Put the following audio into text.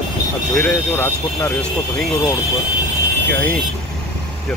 આપ જોઈ રહ્યા છો રાજકોટના racecourse ring road પર કે અહીં જે